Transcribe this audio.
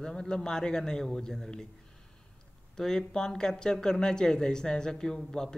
था, मतलब मारेगा नहीं वो जनरली। तो ये पॉन कैप्चर करना चाहिए था इसने, ऐसा क्यों वापस।